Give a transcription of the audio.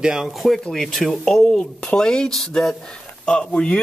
Down quickly to old plates that were used.